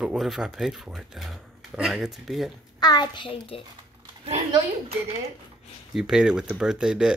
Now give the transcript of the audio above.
But what if I paid for it, though? Do I get to be it? I paid it. No, you didn't. You paid it with the birthday debt.